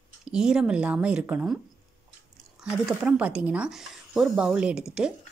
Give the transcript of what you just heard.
ஈரம் இல்லாமல் இருக்கணும். அதுக்கப்புறம் பார்த்திங்கன்னா ஒரு பவுல் எடுத்துகிட்டு